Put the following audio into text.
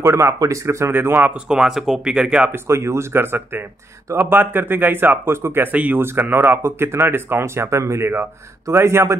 Code मैं आपको description में दे दूंगा, आप उसको वहां से कॉपी करके आप इसको यूज कर सकते हैं। तो अब बात करते हैं गाइस आपको इसको कैसे यूज करना और आपको कितना डिस्काउंट यहाँ पे मिलेगा। तो गाइस यहाँ पे।